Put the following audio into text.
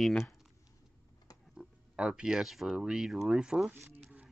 RPS for Reed Roofer.